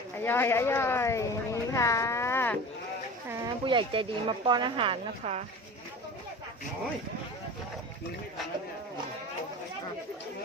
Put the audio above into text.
อร่อยอร่อยนี่ค่ะ ผู้ใหญ่ใจดีมาป้อนอาหารนะคะ